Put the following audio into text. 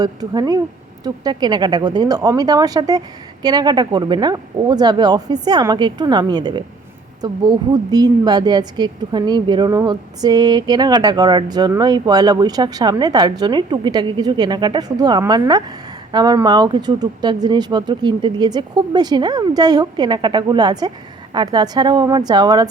একটুখানি টুকটাক কেনাকাটা করতে, কিন্তু অমিত আমার সাথে কেনাকাটা করবে না, ও যাবে অফিসে, আমাকে একটু নামিয়ে দেবে। তো বহু দিন বাদে আজকে একটুখানি বেরোনো হচ্ছে কেনাকাটা করার জন্য। এই পয়লা বৈশাখ সামনে, তার জন্যই টুকিটাকি কিছু কেনাকাটা। শুধু আমার না, আমার মাও কিছু টুকটাক জিনিসপত্র কিনতে দিয়েছে, খুব বেশি না, যাই হোক কেনাকাটাগুলো আছে। আর তাছাড়াও আমার যাওয়ার আছে।